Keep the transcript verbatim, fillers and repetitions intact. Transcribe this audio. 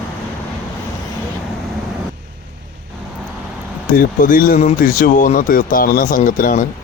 തിരുപ്പതിയിൽ നിന്നും തിരിച്ചു പോകുന്ന തീർത്ഥാടന സംഘത്തിനാണ്.